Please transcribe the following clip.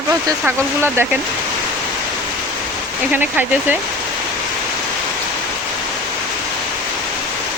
হচ্ছে ছাগলগুলা দেখেন এখানে খাইতেছে।